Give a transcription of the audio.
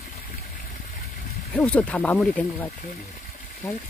해우소 다 마무리된 것 같아요. 잘.